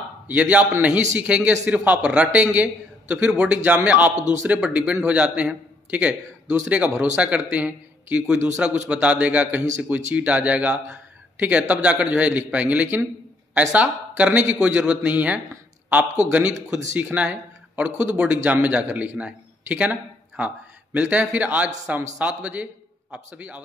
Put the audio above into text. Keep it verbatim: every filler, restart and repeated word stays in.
यदि आप नहीं सीखेंगे, सिर्फ आप रटेंगे, तो फिर बोर्ड एग्जाम में आप दूसरे पर डिपेंड हो जाते हैं, ठीक है, दूसरे का भरोसा करते हैं कि कोई दूसरा कुछ बता देगा, कहीं से कोई चीट आ जाएगा, ठीक है, तब जाकर जो है लिख पाएंगे। लेकिन ऐसा करने की कोई ज़रूरत नहीं है, आपको गणित खुद सीखना है और खुद बोर्ड एग्जाम में जाकर लिखना है, ठीक है ना। हाँ, मिलते हैं फिर आज शाम सात बजे। आप सभी।